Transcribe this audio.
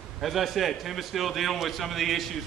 As I said, Tim is still dealing with some of the issues.